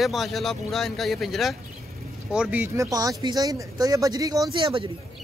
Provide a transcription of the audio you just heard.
ये माशाल्लाह पूरा इनका ये पिंजरा है और बीच में 5 पीस है। तो ये बजरी कौन सी है? बजरी?